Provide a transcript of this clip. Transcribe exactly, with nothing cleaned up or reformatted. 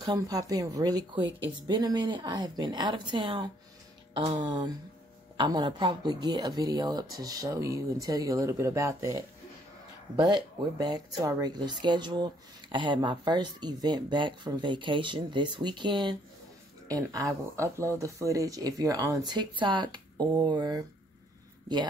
Come pop in really quick. It's been a minute. I have been out of town. Um, I'm gonna probably get a video up to show you and tell you a little bit about that. But we're back to our regular schedule. I had my first event back from vacation this weekend, and I will upload the footage if you're on TikTok or, yeah.